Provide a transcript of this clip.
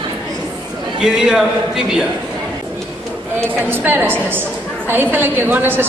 Κυρία Τίγλια. Καλησπέρα σας. Θα ήθελα και εγώ να σας